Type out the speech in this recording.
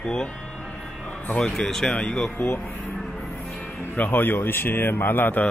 锅，他会给这样一个锅，然后有一些麻辣的。